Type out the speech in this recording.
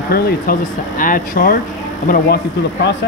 Currently, it tells us to add charge. I'm gonna walk you through the process.